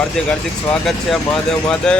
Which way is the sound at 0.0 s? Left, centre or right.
Centre.